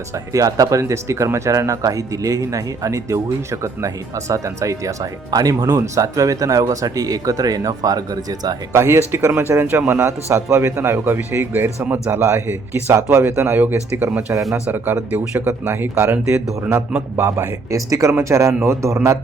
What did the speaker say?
आहे. ते आतापर्यंत ST कर्मचाऱ्यांना काही दिलेही नाही आणि देऊही शकत नाही, असा त्यांचा इतिहास आहे आणि म्हणून सातव्या वेतन आयोगासाठी एकत्र येणं फार गरजेचं आहे. काही ST कर्मचाऱ्यांच्या मनात सातवा वेतन आयोगाविषयी गैरसमज झाला आहे की सातवा वेतन आयोग ST कर्मचाऱ्यांना सरकार देऊ शकत नाही, कारण ते धोरणात्मक बाब आहे. ST कर्मचाऱ्यांनो, धोरणात्मक.